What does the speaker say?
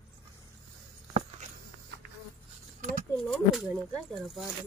मैं तो नोमी घणी, काई करो बाद।